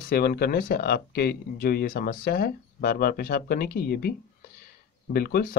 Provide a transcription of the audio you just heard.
Seven करने से आपके जो ये समस्या है बार बार पेशाब करने की, ये भी बिल्कुल।